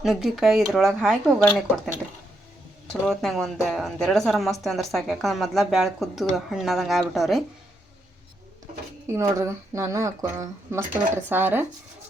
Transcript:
ನುಗ್ಗಿಕಾಯಿ ಇದ್ರೊಳಗೆ ಹಾಕಿ ಒಗ್ಗರಣೆ ಕೊಡ್ತೇನೆ ರೀ. ಚಲೋ ಹೊತ್ನ್ಯಾಗ ಒಂದೆರಡು ಸಲ ಮಸ್ತ್ ಅಂದ್ರೆ ಸಾಕು. ಯಾಕಂದ್ರೆ ಮೊದ್ಲು ಬ್ಯಾಳೆ ಕುದ್ದು ಹಣ್ಣಾದಂಗೆ ಆಗ್ಬಿಟ್ಟವ್ರಿ. ಈಗ ನೋಡ್ರಿ, ನಾನು ಮಸ್ತ್ ಬಿಟ್ರಿ ಸಾರು.